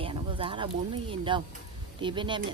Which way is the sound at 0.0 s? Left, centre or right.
Centre.